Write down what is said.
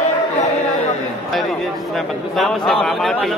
ហើយរីករាយស្នាមបន្តសេវាមកពី